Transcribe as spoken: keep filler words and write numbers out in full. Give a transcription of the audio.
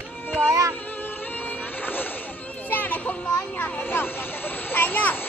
Rồi à. Xe này không nói nhờ, nhờ. Này nhờ.